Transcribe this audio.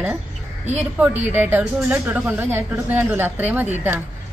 ഈ ഒരു പൊടിയുടെ കേട്ടോ ഒരു തുള്ള ഇട്ട് കൊടുക്കണ്ടോ, ഞാൻ ഇട്ട് കൊടുക്കുന്ന കണ്ടല്ലോ, അത്രയും മതി കേട്ടാ.